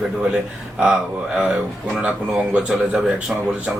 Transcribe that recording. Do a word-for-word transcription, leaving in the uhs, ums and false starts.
হলে কোনো না কোনো অঙ্গ চলে যাবে। একসময় বলেছে আমরা।